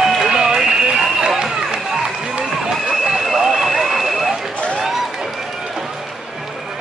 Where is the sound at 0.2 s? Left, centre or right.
Centre.